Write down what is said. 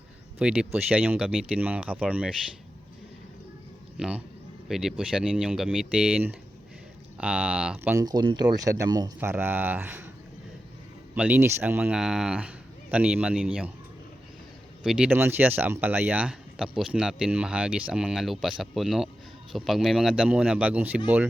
Pwede po siya yung gamitin, mga ka-farmers, no? Pwede po siya ninyong gamitin pang-control sa damo para malinis ang mga taniman ninyo. Pwede naman siya sa ampalaya, tapos natin mahagis ang mga lupa sa puno. So pag may mga damo na bagong sibol,